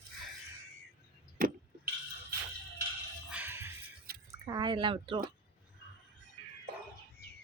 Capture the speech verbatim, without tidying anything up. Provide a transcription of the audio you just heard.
காயெல்லாம் விட்டுருவோம்.